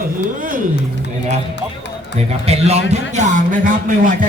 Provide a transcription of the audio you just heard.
นะครับ นะครับเป็นรองทุกอย่างนะครับ ไม่ว่าจะ